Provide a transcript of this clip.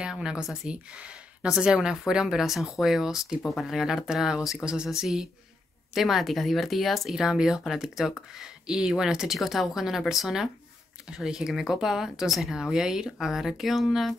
Una cosa así. No sé si alguna vez fueron, pero hacen juegos tipo para regalar tragos y cosas así. Temáticas divertidas y graban videos para TikTok. Y bueno, este chico estaba buscando una persona. Yo le dije que me copaba. Entonces nada, voy a ir a ver qué onda.